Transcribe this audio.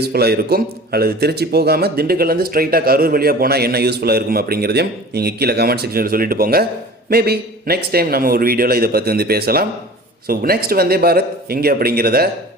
யூஸ்ஃபுல்லாக இருக்கும், அல்லது திருச்சி போகாமல் திண்டுக்கல்லேருந்து ஸ்ட்ரைட்டாக கரூர் வழியாக போனால் என்ன யூஸ்ஃபுல்லாக இருக்கும் அப்படிங்கிறதையும் நீங்கள் கீழே கமெண்ட் செக்ஷனில் சொல்லிட்டு போங்க. Maybe next time நம்ம ஒரு வீடியோவில் இதை பற்றி வந்து பேசலாம். ஸோ நெக்ஸ்ட் வந்தே பாரத் எங்கே அப்படிங்கிறத.